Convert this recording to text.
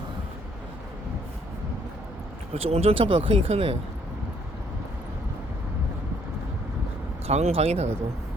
벌써 온천차보다 크긴 크네. 강은 강이다 그래도.